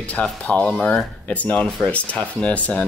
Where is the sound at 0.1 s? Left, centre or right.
Centre.